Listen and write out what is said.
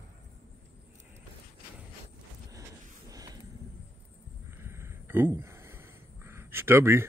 Ooh, stubby.